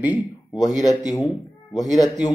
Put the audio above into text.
भी वही रहती हूँ, वही रहती हूँ।